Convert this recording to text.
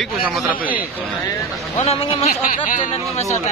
Iku sama Trap. Oh, namanya Mas Otap, channelnya Mas Otap.